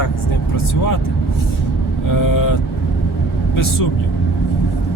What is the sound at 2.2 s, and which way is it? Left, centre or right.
Speech, left.